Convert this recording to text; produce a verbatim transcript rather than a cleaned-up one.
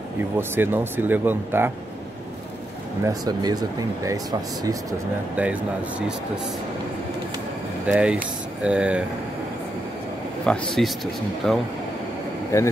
E você não se levantar, nessa mesa tem dez fascistas, né? dez nazistas, dez é, fascistas. Então é